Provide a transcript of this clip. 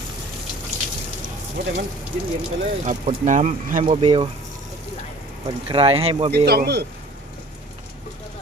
แต่มันเย็นๆไปเลย ครับหดน้ำให้โมเบล ผ่อนคลายให้โมเบล กินสองมือ